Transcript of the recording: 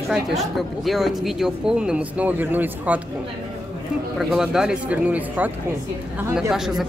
Кстати, чтобы делать видео полным, мы снова вернулись в хатку. Проголодались, вернулись в хатку. Наташа.